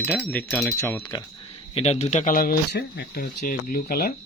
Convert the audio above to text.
এটা দেখতে অনেক চমৎকার। এটা দুটা কালার রয়েছে, একটা হচ্ছে ব্লু কালার।